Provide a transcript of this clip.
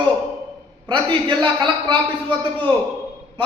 ప్రతి జిల్లా collector office వద్దకు.